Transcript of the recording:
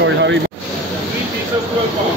Harry. 3 pieces 12 pounds.